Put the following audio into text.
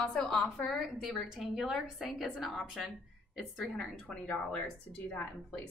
Also offer the rectangular sink as an option. It's $320 to do that in place.